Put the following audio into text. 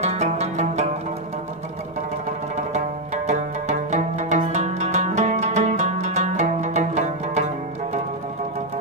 (no speech)